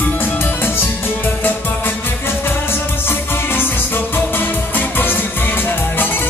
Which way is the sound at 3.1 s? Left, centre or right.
Left.